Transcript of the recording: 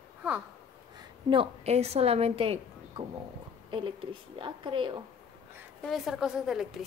Huh. No, es solamente como electricidad, creo. Debe ser cosas de electricidad.